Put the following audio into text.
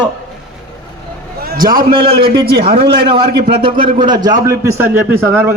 Job మేళాలు పెట్టించి అర్హులైన వారికి ప్రతి ఒక్కరికి కూడా జాబ్లు ఇప్పిస్తా అని చెప్పి సందర్భంగా.